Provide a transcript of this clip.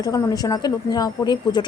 সকাল ননীসোনাকে নতুন জামা পরিয়ে পুজো।